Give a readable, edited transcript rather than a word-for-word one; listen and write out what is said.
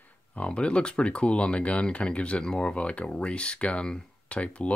But it looks pretty cool on the gun. Kind of gives it more of a, like a race gun type look.